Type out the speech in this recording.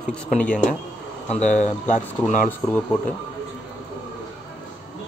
Fix பண்ணிக்கோங்க. அந்த black screw 4 ஸ்க்ரூவை போட்டு.